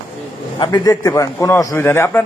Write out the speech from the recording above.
আপনি দেখতে পারেন, কোনো অসুবিধা নেই। আপনার।